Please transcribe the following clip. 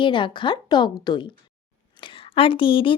রাখা টক দই। আর দিয়ে।